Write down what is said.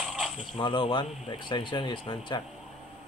The smaller one, the extension is nunchuck.